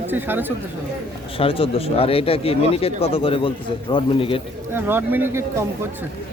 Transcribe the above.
1450। 1450। আর এটা কি মিনিকেট কত করে বলতেছে? রড মিনিকেট? রড মিনিকেট কম করছে।